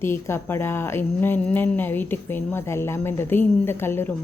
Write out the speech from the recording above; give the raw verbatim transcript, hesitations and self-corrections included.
கப்படா, இன்னும் என்னென்ன வீட்டுக்கு வேணுமோ அது எல்லாமே இருந்தது. இந்த கல் ரொம்ப.